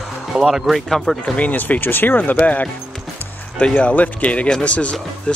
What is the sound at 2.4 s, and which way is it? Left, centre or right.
Speech, left.